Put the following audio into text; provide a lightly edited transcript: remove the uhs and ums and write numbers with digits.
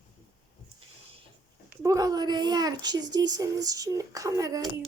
Buraları eğer çizdiyseniz şimdi kamerayı.